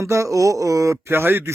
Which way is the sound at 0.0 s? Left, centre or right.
Right.